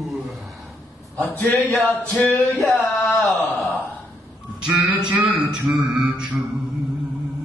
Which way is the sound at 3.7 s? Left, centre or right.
Left.